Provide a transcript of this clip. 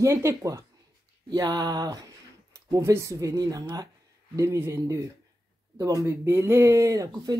Bien te quoi, ya mauvais souvenir na nga 2022. Donc bambo ebele nakufeli.